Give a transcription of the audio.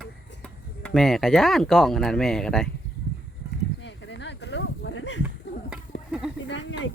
แม่ก็ย้านกล้องขนาดแม่ก็ได้ แม่ก็ได้น้อยก็ลูกว่าซั่น พี่นางใหญ่